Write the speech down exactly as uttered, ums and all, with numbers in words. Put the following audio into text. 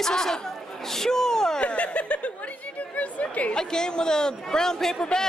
I said, sure. What did you do for a suitcase? I came with a brown paper bag.